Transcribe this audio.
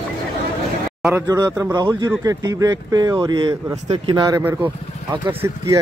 भारत जोड़ो यात्रा में राहुल जी रुके टी ब्रेक पे और ये रास्ते किनारे मेरे को आकर्षित किया।